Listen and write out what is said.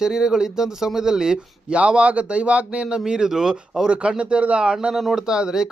ಶರೀರಗಳು ಇದ್ದಂಥ ಸಮಯದಲ್ಲಿ ಯಾವಾಗ ದೈವಾಜ್ಞೆಯನ್ನು ಮೀರಿದ್ರು, ಅವರು ಕಣ್ಣು ತೆರೆದ ಆ ಅಣ್ಣನ ನೋಡ್ತಾ ಇದ್ರೆ.